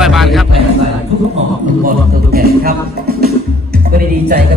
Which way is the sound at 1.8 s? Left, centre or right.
Right.